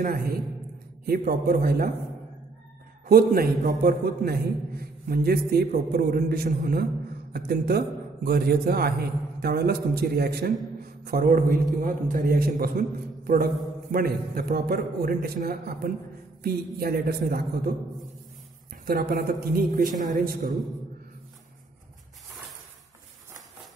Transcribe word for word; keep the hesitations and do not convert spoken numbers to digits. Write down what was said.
आहे हे प्रॉपर व्हायला होत नाही, प्रॉपर होत नाही. म्हणजेच ते प्रॉपर ओरिएंटेशन होणं अत्यंत गरजेचं आहे. त्यावेळेलाच तुमची रिॲक्शन फॉरवर्ड होईल किंवा तुमच्या रिॲक्शनपासून प्रोडक्ट बनेल. तर प्रॉपर ओरिएंटेशन आपण पी या लेटर्सने दाखवतो. तर आपण आता तिन्ही इक्वेशन अरेंज करू.